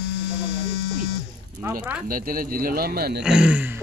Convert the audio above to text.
दाइतेले jello Lama.